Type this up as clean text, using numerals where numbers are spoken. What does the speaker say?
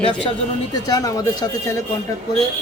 ব্যবসার জন্য নিতে চান আমাদের সাথে চাইলে কন্ট্যাক্ট করে।